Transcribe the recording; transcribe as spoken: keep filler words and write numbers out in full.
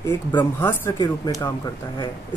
एक ब्रह्मास्त्र के रूप में काम करता है।